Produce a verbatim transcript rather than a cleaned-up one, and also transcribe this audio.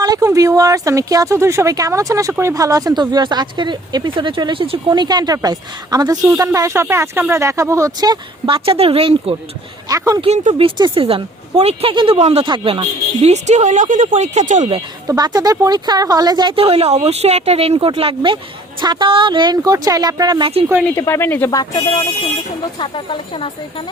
আলাইকুম ভিউয়ার্স, আমি কেয়া চৌধুরী। সবাই কেমন আছেন? আশা করি ভালো আছেন। তো ভিউয়ার্স, আজকের এপিসোডে চলে এসেছি কনিকা এন্টারপ্রাইজ, আমাদের সুলতান ভাইয়ের শপে। আজকে আমরা দেখাবো হচ্ছে বাচ্চাদের রেইনকোট। এখন কিন্তু বৃষ্টির সিজন, পরীক্ষা কিন্তু বন্ধ থাকবে না, বৃষ্টি হইলেও কিন্তু পরীক্ষা চলবে। তো বাচ্চাদের পরীক্ষার হলে যাইতে হইলে অবশ্যই একটা রেইনকোট লাগবে। ছাতা, রেইনকোট চাইলে আপনারা ম্যাচিং করে নিতে পারবেন। এই যে বাচ্চাদের অনেক সুন্দর সুন্দর ছাতার কালেকশন আছে এখানে।